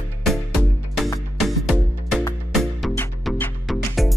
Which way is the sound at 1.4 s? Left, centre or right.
Centre.